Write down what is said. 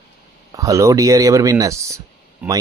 Hello dear ever winners, my